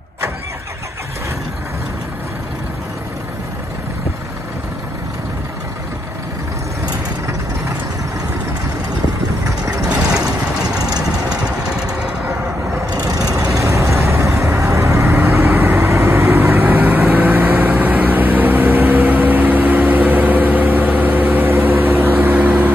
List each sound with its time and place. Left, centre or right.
11.1 s vehicle: centre
13.3 s vehicle: right
15.0 s vehicle: right